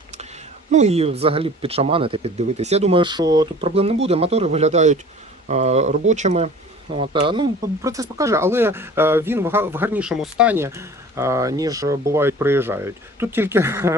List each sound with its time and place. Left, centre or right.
0.7 s speech: right; by 13.9 s centre